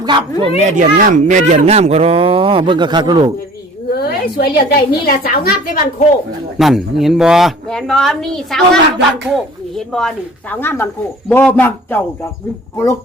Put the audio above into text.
ครับ พวกแม่เดียนงามแม่เดียนงามก็รอเบิ่งก็คักแล้วลูก เอ้ยสวยเรียกได้นี่แหละสาวงามในบ้านโคก นั่นเห็นบ่ แม่นบ่นี่สาวงามบ้านโคกนี่เห็นบ่นี่สาวงามบ้านโคก บ่มักเจ้าจากปลก